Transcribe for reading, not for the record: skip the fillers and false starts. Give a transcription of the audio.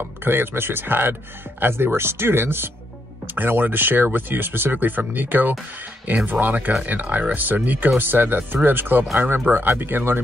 Cutting Edge Ministries had as they were students. And I wanted to share with you specifically from Nico and Veronica and Iris. So Nico said that through EdgeClub, I remember I began learning